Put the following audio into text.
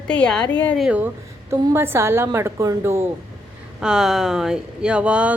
ಮತ್ತು ಯಾರ್ಯಾರು ತುಂಬ ಸಾಲ ಮಾಡಿಕೊಂಡು ಯಾವಾಗ.